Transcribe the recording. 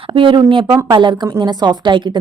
അപ്പോൾ ഈ ഒരു ഉണ്ണിയപ്പം പലർക്കും ഇങ്ങനെ സോഫ്റ്റ് ആയി കിട്ടുന്ന.